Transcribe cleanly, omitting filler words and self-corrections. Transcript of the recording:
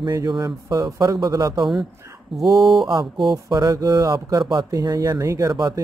में जो मैं फ़र्क बतलाता हूँ वो आपको फ़र्क आप कर पाते हैं या नहीं कर पाते।